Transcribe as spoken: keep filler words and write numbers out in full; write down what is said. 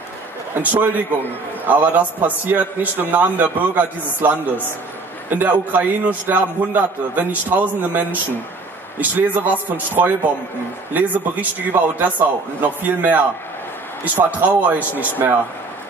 Entschuldigung, aber das passiert nicht im Namen der Bürger dieses Landes. In der Ukraine sterben Hunderte, wenn nicht Tausende Menschen. Ich lese was von Streubomben, lese Berichte über Odessa und noch viel mehr. Ich vertraue euch nicht mehr.